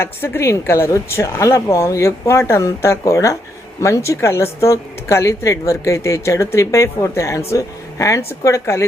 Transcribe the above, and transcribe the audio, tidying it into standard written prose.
Lux green colour చాలా బాగుంది. Yoke part అంతా కూడా మంచి కలర్స్తో కలీ థ్రెడ్ వర్క్ అయితే ఇచ్చాడు. 3/4 హ్యాండ్స్, హ్యాండ్స్ కూడా కలీ.